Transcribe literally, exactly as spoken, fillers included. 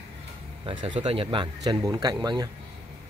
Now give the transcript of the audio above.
Đấy, sản xuất tại Nhật Bản, chân bốn cạnh bác nhá.